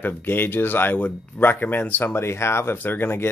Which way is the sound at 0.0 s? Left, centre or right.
Left.